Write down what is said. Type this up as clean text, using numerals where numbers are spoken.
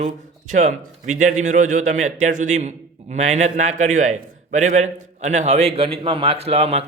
છે. વિદ્યાર્થી મિત્રો, જો તમે અત્યાર સુધી મહેનત ના કરી હોય, બરાબર, અને હવે ગણિતમાં માર્ક્સ લાવવા માંગતા.